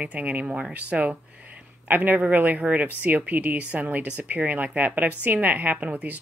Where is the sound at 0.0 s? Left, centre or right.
Right.